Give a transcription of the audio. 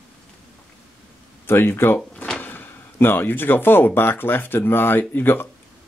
So you've got, no, you've just got forward, back, left and right. You've got